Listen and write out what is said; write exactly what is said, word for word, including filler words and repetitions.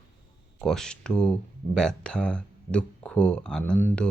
কষ্ট, ব্যথা, দুঃখ, আনন্দ।